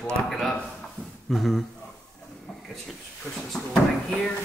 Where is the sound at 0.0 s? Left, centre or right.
Centre.